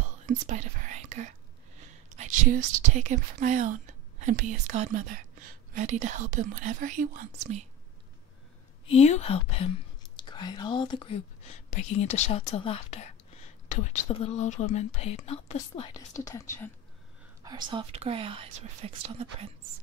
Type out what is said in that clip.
In spite of her anger. I choose to take him for my own and be his godmother, ready to help him whenever he wants me. You help him, cried all the group, breaking into shouts of laughter, to which the little old woman paid not the slightest attention. Her soft gray eyes were fixed on the prince.